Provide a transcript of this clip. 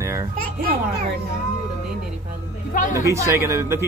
There. He don't want to hurt him. He would have been did it probably. Look, he's shaking it. Look,